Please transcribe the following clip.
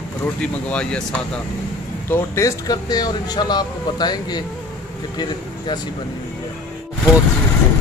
रोटी मंगवाई है सादा। तो टेस्ट करते हैं और इंशाल्लाह आपको बताएंगे कि फिर कैसी बनी हुई है। बहुत ही।